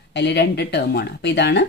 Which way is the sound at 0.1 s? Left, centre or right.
Left.